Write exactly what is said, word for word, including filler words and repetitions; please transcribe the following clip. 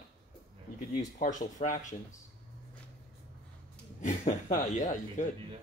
You could use partial fractions. Yeah, you could.